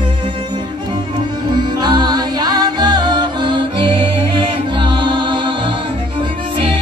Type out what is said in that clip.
А я молоденька.